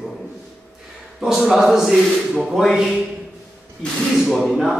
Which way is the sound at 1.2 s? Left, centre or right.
Centre.